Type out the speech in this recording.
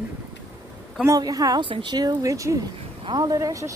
Come over your house and chill with you. All of that extra.